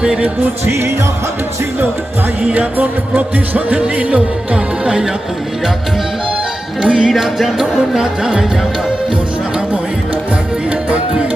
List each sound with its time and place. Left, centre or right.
0.0 s music: right
2.6 s music: right
6.8 s music: right
7.1 s music: centre